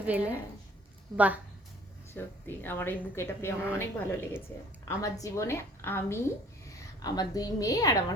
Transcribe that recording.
পেলে। বাহ, সত্যি আমার এই বুকেটা পেয়ে আমার অনেক ভালো লেগেছে। আমার জীবনে আমি, আমার দুই মেয়ে আর আমার।